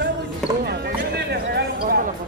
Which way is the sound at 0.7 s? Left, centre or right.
Right.